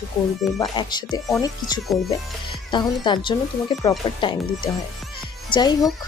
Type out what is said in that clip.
করবে বা একসাথে অনেক কিছু করবে, তাহলে তার জন্য তোমাকে প্রপার টাইম দিতে হয়। যাই হোক।